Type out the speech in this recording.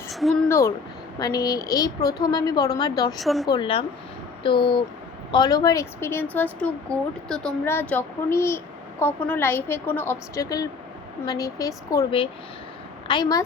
সুন্দর, মানে এই প্রথম আমি বড়মার দর্শন করলাম। তো all over experience was too good. তো তোমরা যখনই কখনো লাইফে কোনো অবস্ট্রাকল মানে ফেস করবে, I must.